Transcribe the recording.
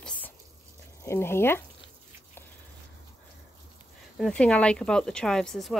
In here. And the thing I like about the chives as well